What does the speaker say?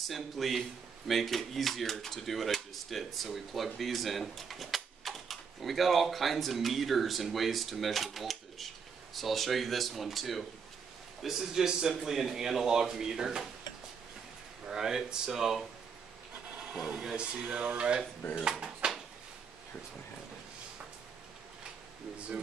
Simply make it easier to do what I just did. So we plug these in. And we got all kinds of meters and ways to measure voltage. So I'll show you this one too. This is just simply an analog meter. All right, so you guys see that all right? Barely. Hurts my head. Let me zoom.